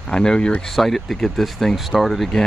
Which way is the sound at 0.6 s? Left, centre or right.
Centre.